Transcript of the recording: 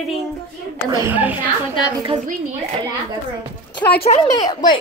Editing and like other stuff like that because we need editing. That's like. Can I try to make, wait?